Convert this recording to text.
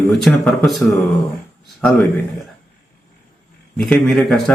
వచ్చిన purpose solve అయిపోయింది కదా. మీకే మీరే కష్టాలు.